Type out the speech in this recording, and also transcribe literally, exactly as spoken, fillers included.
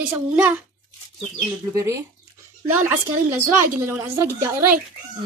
يسوونه. ال blueberry؟ لا، العسكريم الأزرق اللي لون الأزرق الدائري.